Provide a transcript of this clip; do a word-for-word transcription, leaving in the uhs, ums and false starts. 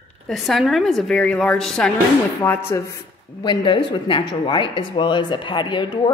The sunroom is a very large sunroom with lots of windows with natural light, as well as a patio door.